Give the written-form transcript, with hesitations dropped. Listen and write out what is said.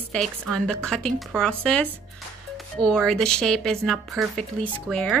Mistakes on the cutting process or the shape is not perfectly square.